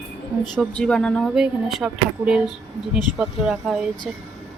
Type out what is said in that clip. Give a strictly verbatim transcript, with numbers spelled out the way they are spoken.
সবজি বানানো হবে। এখানে সব ঠাকুরের জিনিসপত্র রাখা হয়েছে।